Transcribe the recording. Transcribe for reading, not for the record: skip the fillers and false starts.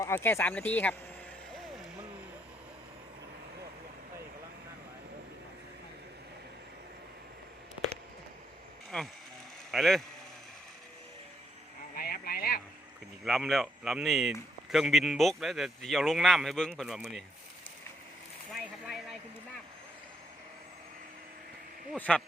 เอาแค่3 นาทีครับ เอาไปเลย เอาไล่ครับไล่แล้ว ขึ้นอีกลำแล้วลำนี่เครื่องบินบกได้แต่สิเอาลงน้ำให้เบิ้งเพิ่นว่ามื้อนี้ ไล่ครับไล่ไล่ขึ้นบินน้ โอ้สัตว์